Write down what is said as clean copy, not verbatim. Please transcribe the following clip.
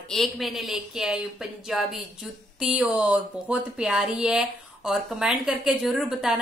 एक मैंने लेके आई हूँ पंजाबी जुत्ती और बहुत प्यारी है। और कमेंट करके जरूर बताना।